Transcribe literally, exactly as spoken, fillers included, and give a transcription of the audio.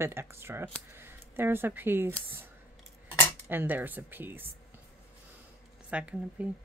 Bit extra. There's a piece, and there's a piece. Is that gonna be?